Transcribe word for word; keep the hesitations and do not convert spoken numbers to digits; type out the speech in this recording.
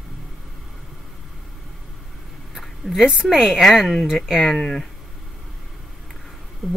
This may end in